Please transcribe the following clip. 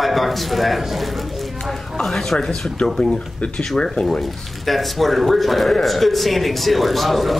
$5 for that. Oh, that's right. That's for doping the tissue airplane wings. That's what it originally was. It's good sanding sealer still, though.